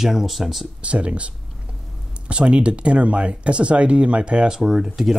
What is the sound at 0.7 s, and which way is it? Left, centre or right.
Speech, right.